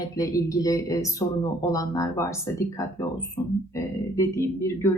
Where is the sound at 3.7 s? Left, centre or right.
Centre.